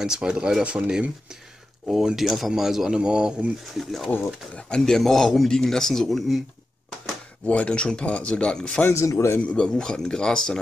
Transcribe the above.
1, 2, 3 davon nehmen und die einfach mal so an der Mauer rumliegen lassen, so unten, wo halt dann schon ein paar Soldaten gefallen sind oder im überwucherten Gras dann.